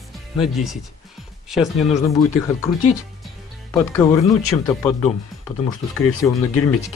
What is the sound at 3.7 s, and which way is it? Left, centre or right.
Speech, centre.